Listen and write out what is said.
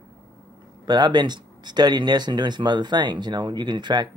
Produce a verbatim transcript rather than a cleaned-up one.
But I've been studying this and doing some other things. You know, you can track.